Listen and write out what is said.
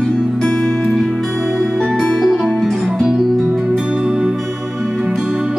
(no speech)